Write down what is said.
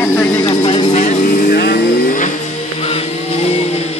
Technik auf beiden Seiten, ja.